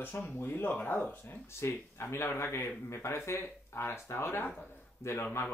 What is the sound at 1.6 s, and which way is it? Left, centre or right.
Speech, left.